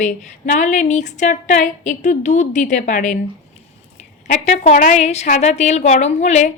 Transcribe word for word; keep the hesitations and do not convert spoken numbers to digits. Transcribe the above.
নাহলে মিক্সচারটায় একটু দুধ দিতে পারেন। একটা কড়াইয়ে সাদা তেল গরম হলে।